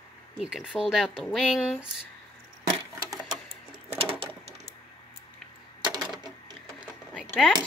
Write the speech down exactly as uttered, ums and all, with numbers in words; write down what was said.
You can fold out the wings like that.